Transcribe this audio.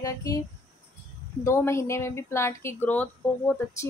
कि 2 महीने में भी प्लांट की ग्रोथ बहुत अच्छी।